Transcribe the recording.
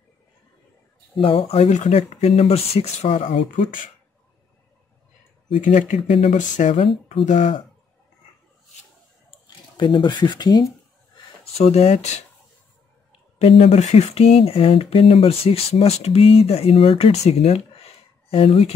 Now I will connect pin number 6 for output. We connected pin number 7 to the pin number 15, so that pin number 15 and pin number 6 must be the inverted signal, and we